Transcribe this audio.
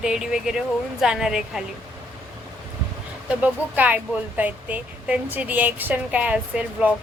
Ready वगैरे होऊन जाणार आहे खाली. तर बघू काय बोलतायत ते, त्यांची रिॲक्शन काय असेल ब्लॉग.